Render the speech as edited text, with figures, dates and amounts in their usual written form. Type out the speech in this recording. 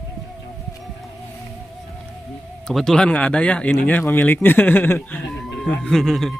Kebetulan nggak ada ya ininya pemiliknya.